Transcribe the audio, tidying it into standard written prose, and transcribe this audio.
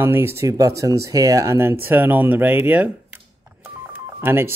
On these two buttons here and then turn on the radio, and it